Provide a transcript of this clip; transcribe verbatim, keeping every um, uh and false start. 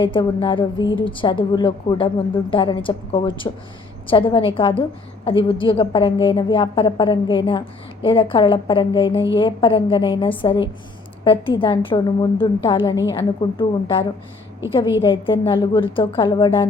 అయితే ఉన్నారో వీరు చదువులో కూడా ముందుంటారని చెప్పుకోవచ్చు. చదువనే కాదు, అది ఉద్యోగ పరంగా అయినా, వ్యాపార పరంగా అయినా, లేదా కళల పరంగా అయినా, ఏ పరంగానైనా సరే ప్రతి దాంట్లోనూ ముందుండాలని అనుకుంటూ ఉంటారు. ఇక వీరైతే నలుగురితో కలవడానికి.